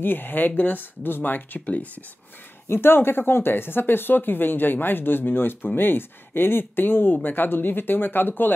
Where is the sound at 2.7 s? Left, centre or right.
Left.